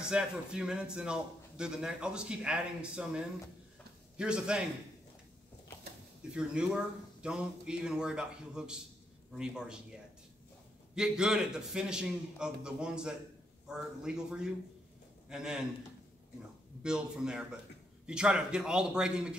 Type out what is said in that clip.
That for a few minutes, and I'll do the next. I'll just keep adding some in. Here's the thing. If you're newer, don't even worry about heel hooks or knee bars yet. Get good at the finishing of the ones that are legal for you, and then, you know, build from there. But if you try to get all the braking mechanics,